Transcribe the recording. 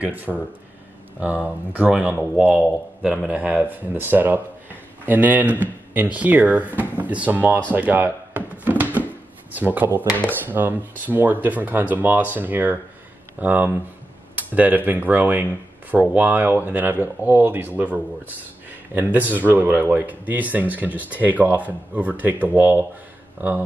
Good for growing on the wall that I'm going to have in the setup. And then in here is some moss I got, a couple things, some more different kinds of moss in here that have been growing for a while. And then I've got all these liverworts, and this is really what I like. These things can just take off and overtake the wall.